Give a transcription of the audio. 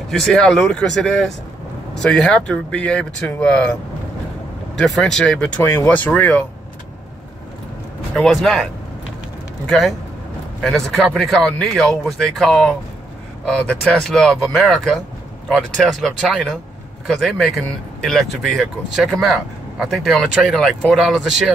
You see how ludicrous it is? So you have to be able to differentiate between what's real and what's not. Okay? And there's a company called NIO, which they call the Tesla of America or the Tesla of China, because they're making electric vehicles. Check them out. I think they only trade at like $4 a share.